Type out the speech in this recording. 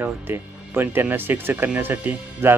होते, पण त्यांना सेक्स करण्यासाठी जागा.